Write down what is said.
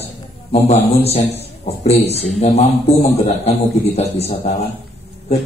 Membangun sense of place sehingga mampu menggerakkan mobilitas wisatawan ke.